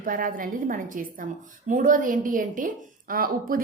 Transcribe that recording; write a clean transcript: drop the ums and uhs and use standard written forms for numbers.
దీపారాధన అనేది మనం చేస్తాము. మూడోది ఏంటి అంటే ఉప్పు.